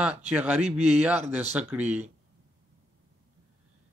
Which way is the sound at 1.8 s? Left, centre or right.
Right.